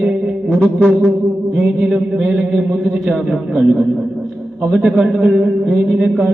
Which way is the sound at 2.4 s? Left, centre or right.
Centre.